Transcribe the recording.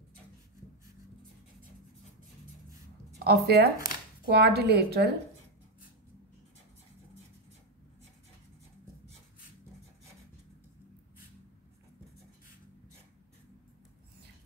of a quadrilateral.